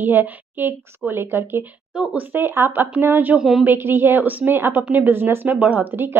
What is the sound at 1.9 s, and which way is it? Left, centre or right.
Speech, centre.